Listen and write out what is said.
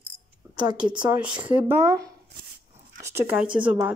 Takie coś chyba. Czekajcie, zobaczę.